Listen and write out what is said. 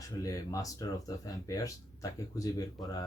আসলে master of the vampires, তাকে খুঁজে বের করা।